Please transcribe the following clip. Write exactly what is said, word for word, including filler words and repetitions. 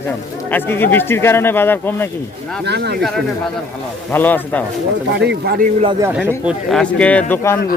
আজকে কি বৃষ্টির কারণে বাজার কম নাকি? ভালো আছে তাও। আজকে দোকান।